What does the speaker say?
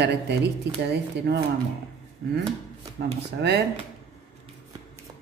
Característica de este nuevo amor. Vamos a ver.